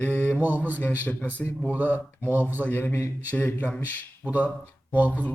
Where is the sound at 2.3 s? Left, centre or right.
Right.